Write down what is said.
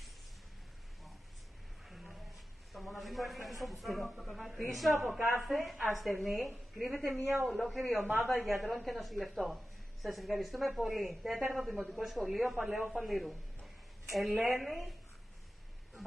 Το μοναδικό ευχαριστώ που παίρνω από το Πίσω από κάθε ασθενή κρύβεται μια ολόκληρη ομάδα γιατρών και νοσηλευτών. Σας ευχαριστούμε πολύ. Τέταρτο Δημοτικό Σχολείο Παλαιού Φαλήρου. Ελένη.